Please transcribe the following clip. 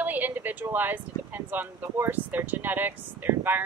Really individualized. It depends on the horse, their genetics, their environment.